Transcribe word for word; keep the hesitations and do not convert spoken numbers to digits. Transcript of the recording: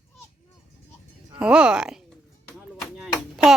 โอ้ย พ่อ